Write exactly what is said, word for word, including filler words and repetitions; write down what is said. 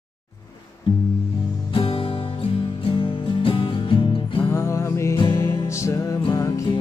Malam ini semakin.